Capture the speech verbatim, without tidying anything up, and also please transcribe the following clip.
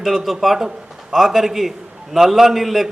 బిడ్డలతో పాటు ఆఖరికి నల్లా నీళ్ళు.